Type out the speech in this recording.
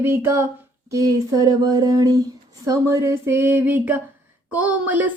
સેવિકા, કેસરવરણી summer સેવિકા, Komal.